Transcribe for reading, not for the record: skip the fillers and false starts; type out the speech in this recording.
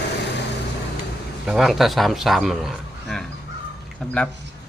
ระวังแต่33มันล่ะ สำหรับ